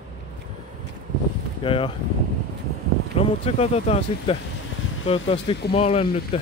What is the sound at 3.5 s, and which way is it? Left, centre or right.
Speech, left.